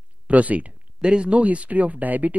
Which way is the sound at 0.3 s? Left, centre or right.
Right.